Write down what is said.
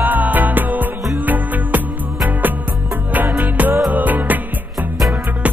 I know you, and you know me too.